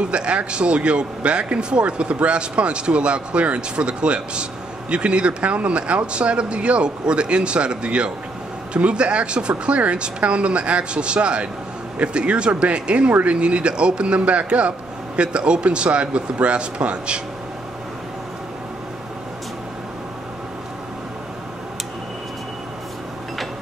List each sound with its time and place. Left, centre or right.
0.1 s speech: right